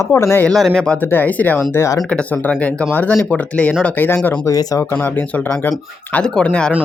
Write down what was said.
அப்போ உடனே எல்லாருமே பார்த்துட்டு ஐஸ்வர்யா வந்து அருண் கிட்ட சொல்கிறாங்க, இங்கே மருதாணி போடுறதுல என்னோட கைதாங்க ரொம்பவே சவக்கணும் அப்படின்னு சொல்கிறாங்க. அதுக்கு உடனே அருண்.